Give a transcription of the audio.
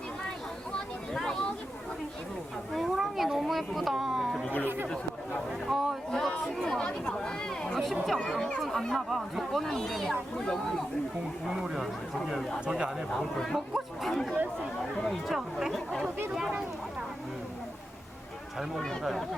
호랑이 너무 예쁘다. 아, 이거 치는 거야. 아, 쉽지 않나 봐. 저 꺼내는 게. 공놀이 하네. 저기 안에 먹을 거야. 먹고 싶은데. 쟤 어때? 저기도 호랑이 있다. 잘 먹는다.